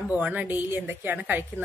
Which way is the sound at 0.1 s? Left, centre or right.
Centre.